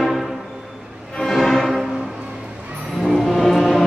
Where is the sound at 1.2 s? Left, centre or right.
Centre.